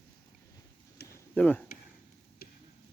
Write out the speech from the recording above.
Değil mi?